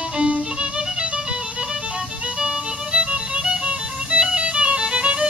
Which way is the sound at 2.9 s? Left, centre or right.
Right.